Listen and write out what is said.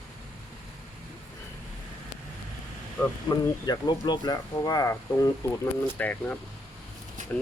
มันอยากลบๆแล้ว เพราะว่าตรงตูดมันแตกนะครับ